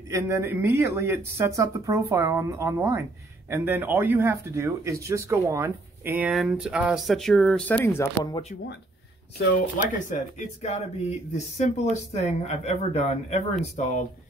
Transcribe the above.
And then immediately it sets up the profile online. And then all you have to do is just go on and set your settings up on what you want. So like I said, it's got to be the simplest thing I've ever done, ever installed.